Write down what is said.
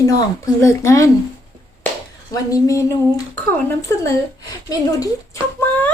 พี่น้องเพิ่งเลิกงาน วันนี้เมนูขอนำเสนอ เมนูที่ชอบมา